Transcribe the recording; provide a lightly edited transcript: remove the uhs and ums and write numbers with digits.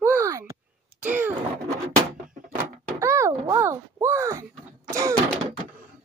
1, 2. Oh, whoa. 1, 2.